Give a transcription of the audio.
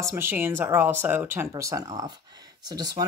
Machines are also 10% off. So just want